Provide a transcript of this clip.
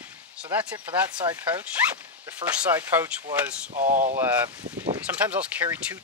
So that's it for that side pouch. The first side pouch was all, sometimes I'll carry two